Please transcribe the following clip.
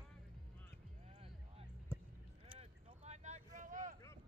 Good. Don't mind that, Grella.